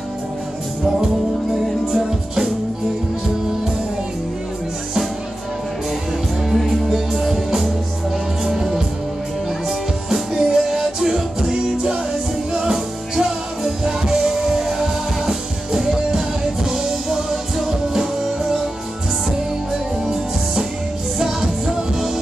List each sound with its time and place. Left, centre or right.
0.8 s music: centre
6.5 s music: centre
21.2 s music: centre